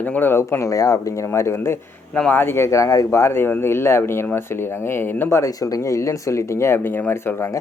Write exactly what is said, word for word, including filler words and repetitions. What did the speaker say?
கொஞ்சம் கூட லவ் பண்ணலையா அப்படிங்கிற மாதிரி வந்து நம்ம ஆதி கேட்குறாங்க. அதுக்கு பாரதி வந்து இல்லை அப்படிங்கிற மாதிரி சொல்லிடுறாங்க. என்ன பாரதி சொல்கிறீங்க, இல்லைன்னு சொல்லிட்டீங்க அப்படிங்கிற மாதிரி சொல்கிறாங்க.